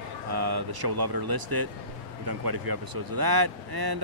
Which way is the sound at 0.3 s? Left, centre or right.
Right.